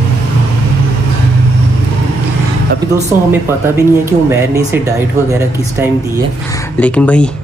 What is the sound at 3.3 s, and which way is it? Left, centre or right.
Speech, centre.